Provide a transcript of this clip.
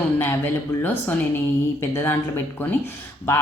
ఉన్నాయి అవైలబుల్లో. సో నేను ఈ పెద్ద దాంట్లో పెట్టుకొని బాగా.